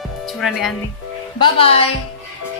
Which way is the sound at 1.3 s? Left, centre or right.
Centre.